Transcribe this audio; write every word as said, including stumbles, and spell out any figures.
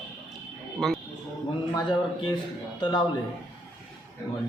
मग मग माझ्यावर केस तर लावले. मग.